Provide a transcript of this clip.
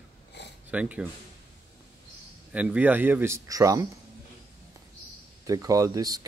Thank you. And we are here with Trump. They call this.